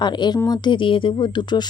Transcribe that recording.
আর এর মধ্যে দিয়ে দেবো দুটো।